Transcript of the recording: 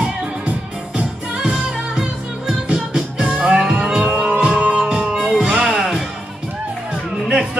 All right. Next.